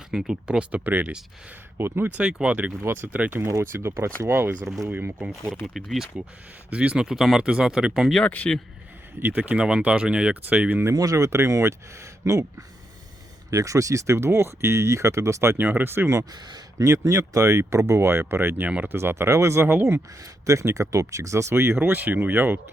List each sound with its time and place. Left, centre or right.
0.1 s speech: centre
0.9 s speech: right
2.8 s speech: right
3.4 s speech: right
5.6 s speech: centre
6.7 s speech: centre
8.3 s speech: centre
9.2 s speech: right
10.9 s speech: right
13.5 s speech: right
20.5 s speech: right